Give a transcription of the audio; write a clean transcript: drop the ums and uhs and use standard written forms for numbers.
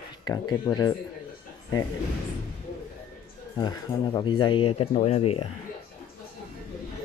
Các cái bờ đấy. Nó có cái dây kết nối nó bị.